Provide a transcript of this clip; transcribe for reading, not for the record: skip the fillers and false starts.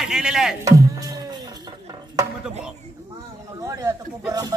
நீ மட்டும் போ. அம்மா, உன்னை லோடு ஏத்த கூப்பிடுறேன்.